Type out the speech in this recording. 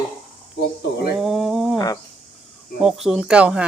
หกตัวเลย โอ้ ครับ 6095